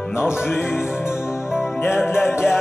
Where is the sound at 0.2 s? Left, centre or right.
Left.